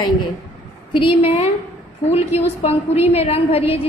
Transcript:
3 में है फूल की उस पंखुड़ी में रंग भरिए।